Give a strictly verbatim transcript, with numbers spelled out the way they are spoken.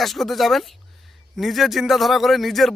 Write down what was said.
চাষ করতে যাবেন, নিজে চিন্তাধারা করে নিজের।